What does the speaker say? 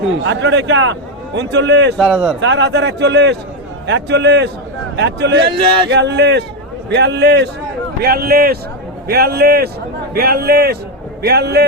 18 টাকা 39 4000। 4041 41 41 42 42 42 42 42 42।